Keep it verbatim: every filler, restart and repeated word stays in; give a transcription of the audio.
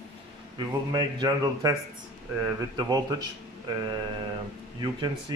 We will make general tests uh, with the voltage. Uh, you can see.